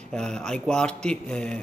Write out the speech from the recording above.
ai quarti.